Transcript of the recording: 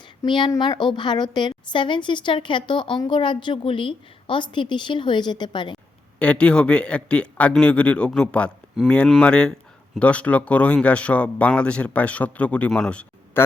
Myanmar ও ভারতের seven sister খ্যাত অঙ্গরাজ্যগুলি অস্থিতিশীল হয়ে যেতে পারে। এটি হবে একটি আগ্নেয়গিরির অগ্ন্যুৎপাত। মিয়ানমারের 10 লক্ষ রোহিঙ্গাসহ বাংলাদেশের প্রায় 17 কোটি মানুষ।